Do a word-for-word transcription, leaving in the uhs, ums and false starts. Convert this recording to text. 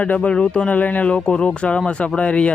Double ઋતુને લઈને લોકો રોગચાળામાં સપડાઈ રહ્યા.